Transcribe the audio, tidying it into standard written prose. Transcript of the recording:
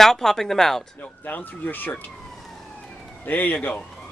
Without popping them out. No, down through your shirt. There you go.